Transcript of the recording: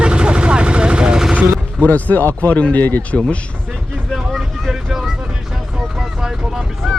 Çok farklı. Şurada, burası akvaryum diye geçiyormuş. 8 ile 12 derece arasında değişen soğukluğa sahip olan bir su.